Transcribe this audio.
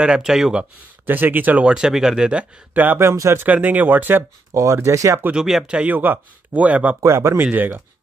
App चाहिए होगा, जैसे कि चलो व्हाट्सएप ही कर देता है, तो यहाँ पे हम सर्च कर देंगे व्हाट्सएप, और जैसे आपको जो भी ऐप चाहिए होगा वो ऐप आपको यहाँ पर मिल जाएगा।